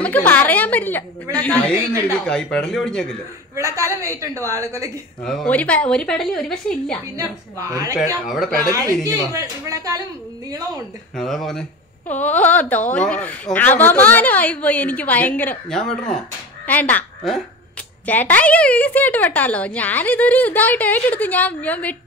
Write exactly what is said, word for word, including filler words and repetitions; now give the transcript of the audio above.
നമുക്ക് പറയാൻ പറ്റില്ല. കയ്യിൽ കൈ പെടലി ഒടിഞ്ഞേക്കില്ല. ഇവിടെക്കാലം വെയിറ്റ് ഉണ്ട് വാഴക്കൊലക്ക്. ഒരു പ- ഒരു പെടലി ഒരു വശം ഇല്ല. പിന്നെ വാഴയ്ക്ക അവിടെ പെടലി ഇരിക്കുവാ. ഇവിടെക്കാലം നീളമുണ്ട്. അതാ പറഞ്ഞേ. ഓ തോന്നി അപമാനമായി പോയി എനിക്ക് ഭയങ്കര. ഞാൻ വെട്ടണോ? വേണ്ട. ഏ? ചേട്ടായി ഈസി ആയിട്ട് വെട്ടാലോ. ഞാനിതൊരു ഇതായിട്ട് ഏറ്റെടുത്ത് ഞാൻ ഞാൻ.